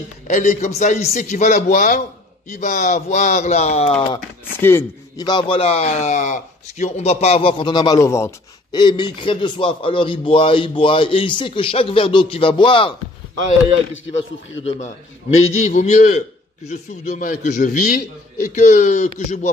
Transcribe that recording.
Elle est comme ça, il sait qu'il va la boire, il va avoir la skin, il va avoir ce qu'on ne doit pas avoir quand on a mal au ventre. Mais il crève de soif, alors il boit, il boit, et il sait que chaque verre d'eau qu'il va boire, aïe aïe aïe, qu'est-ce qu'il va souffrir demain. Mais il dit, il vaut mieux que je souffre demain et que je vis, et que je bois.